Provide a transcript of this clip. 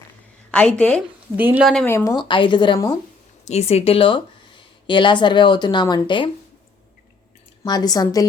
అయితే దీనిలోనే మేము ఐదుగురము ఈ సిటీలో ఎలా సర్వే అవుతున్నామంటే, మాది సొంత.